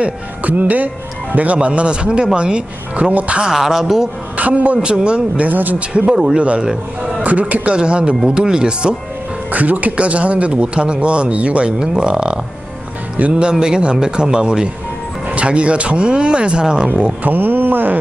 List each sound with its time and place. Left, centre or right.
0.0 s speech: right
3.4 s speech: centre
4.4 s speech: right
5.5 s speech: right
5.9 s speech: centre
6.4 s speech: right
7.7 s speech: centre
9.5 s speech: right; by 17.1 s centre
17.2 s speech: right